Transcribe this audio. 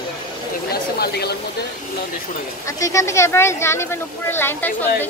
এগুলো আছে multi colour মধ্যে, এগুলো 150 টাকা। আচ্ছা, এখান থেকে এবারে যা নেবেন উপরের লাইনটা সব।